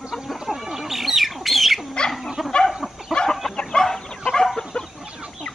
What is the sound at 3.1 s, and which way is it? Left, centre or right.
Chicken, left.